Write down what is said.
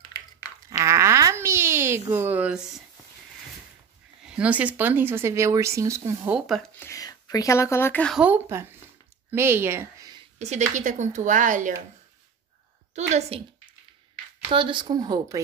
Ah, amigos! Não se espantem se você vê ursinhos com roupa, porque ela coloca roupa. Meia. Esse daqui tá com toalha. Tudo assim. Todos com roupa.